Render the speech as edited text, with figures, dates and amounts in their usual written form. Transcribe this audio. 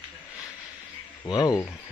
Wow.